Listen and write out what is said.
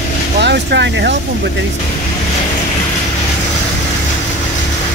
Well, I was trying to help him, but then he's.